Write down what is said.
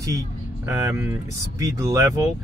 speed level.